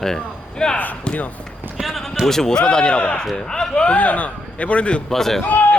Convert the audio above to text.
네. 어디 나왔어? 55사단이라고 아세요? 거기잖아. 에버랜드. 맞아요.